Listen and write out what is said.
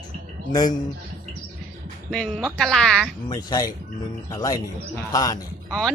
หนึ่ง 1 มกรา ไม่ใช่หนึ่งอะไรนี่กุมภานี่ อ๋อ